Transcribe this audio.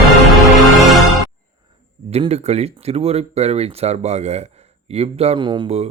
திண்டுக்கல்லில் திருமுறை பேரவை சார்பாக இப்தார் நோன்பு.